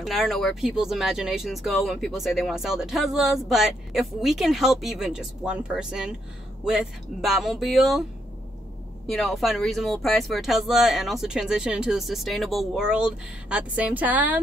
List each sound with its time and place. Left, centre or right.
0.0 s speech: centre
9.0 s speech: centre